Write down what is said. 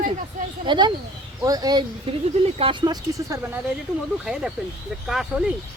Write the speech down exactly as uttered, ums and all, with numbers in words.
এই দেন, ও এই ফ্রিজে দিলে কাশ মাস কিছু ছাড়বে না। আর এই যে একটু মধু খাইয়ে দেখবেন যে কাশ হলেই।